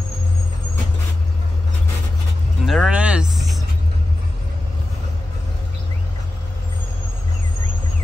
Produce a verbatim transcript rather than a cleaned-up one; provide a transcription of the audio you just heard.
And there it is.